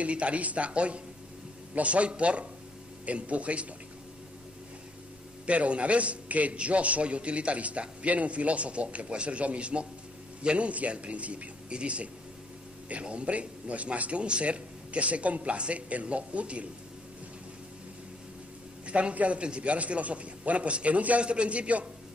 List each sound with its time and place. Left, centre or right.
0.0 s a man's voice: right
5.5 s a man's voice: right
10.7 s a man's voice: right
18.9 s a man's voice: right